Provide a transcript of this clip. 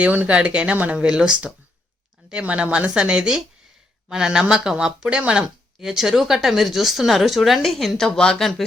దేవుని కాడికైనా మనం వెళ్ళొస్తాం. అంటే మన మనసు అనేది మన నమ్మకం. అప్పుడే మనం ఈ చెరువు కట్ట మీరు చూస్తున్నారు చూడండి, ఎంత బాగా అనిపిస్తుంది.